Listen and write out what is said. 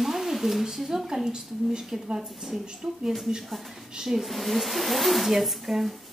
Демисезон, количество в мешке 27 штук, вес мешка 6200, обувь детская.